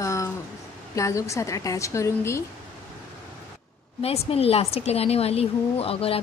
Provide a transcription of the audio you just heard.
Palazzo के साथ attach करूँगी। मैं इसमें इलास्टिक लगाने वाली हूँ। अगर आप